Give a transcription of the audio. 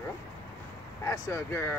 That's a girl.